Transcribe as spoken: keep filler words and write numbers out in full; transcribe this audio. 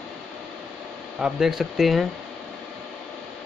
आप देख सकते हैं।